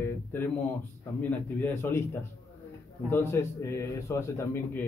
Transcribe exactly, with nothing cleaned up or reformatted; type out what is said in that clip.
Tenemos también actividades solistas, entonces eh, eso hace también que